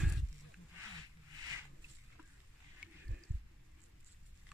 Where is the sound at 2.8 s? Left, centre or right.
Centre.